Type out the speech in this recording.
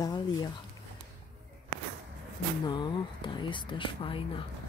Dalia. No, ta jest też fajna.